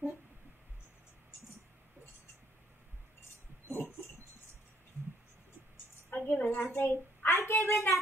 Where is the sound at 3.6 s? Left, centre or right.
Left.